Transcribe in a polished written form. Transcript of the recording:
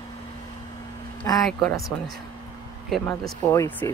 Ay, corazones, ¿qué más les puedo decir?